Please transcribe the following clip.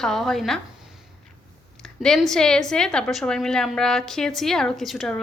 খাওয়া হয় না। দেন সে এসে তারপর সবাই মিলে আমরা খেয়েছি, আরও কিছুটা।